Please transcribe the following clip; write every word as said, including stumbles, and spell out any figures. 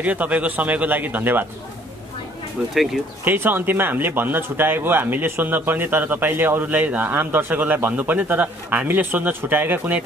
तपाईँको समयको लागि धन्यवाद। Thank you. केही छ अन्तिममा हामीले भन्न छुटाएको, हामीले सोध्न पर्ने, तर तपाईँले अरूलाई आम दर्शकहरूलाई भन्नुपर्ने, तर हामीले सोध्न छुटाएका कुनै?